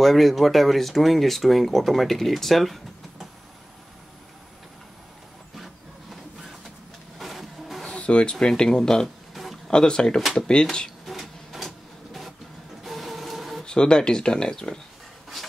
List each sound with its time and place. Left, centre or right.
0.0 s speech: centre
7.2 s vehicle: centre
7.9 s speech: left
9.0 s a sound: centre
9.7 s speech: centre
11.1 s printer: centre
13.7 s speech: left
15.3 s a sound: centre